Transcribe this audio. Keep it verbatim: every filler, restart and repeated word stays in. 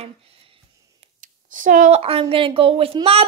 So I'm gonna go with my